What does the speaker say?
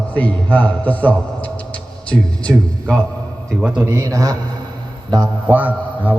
4 5ทดสอบ ชื่อก็ถือว่าตัวนี้นะฮะ ดังกว้างนะครับ.